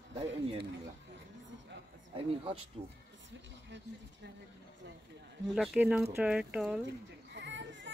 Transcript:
Daj Emila. Emil, chodź tu. Ang laki ng turtle.